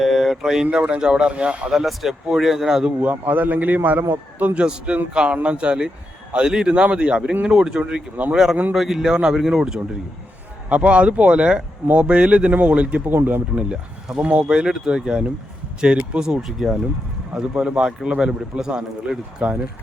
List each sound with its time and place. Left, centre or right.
0.0 s speech: centre; by 1.5 s right
1.7 s speech: centre
3.0 s a man's voice: right
4.5 s a man's voice: right
10.7 s speech: right
13.1 s a man's voice: right
13.7 s speech: centre
16.2 s speech: centre